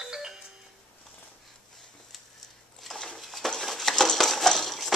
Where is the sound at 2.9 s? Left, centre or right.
Centre.